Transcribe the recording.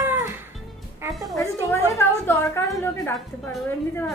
এত আচ্ছা, তোমাদের কারোর দরকার হলে ওকে ডাকতে পারো, এমনিতে।